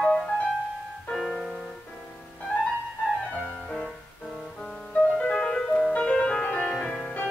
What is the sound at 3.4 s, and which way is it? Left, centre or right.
Music, centre.